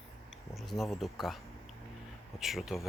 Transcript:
Może znowu dupka od śrutówek.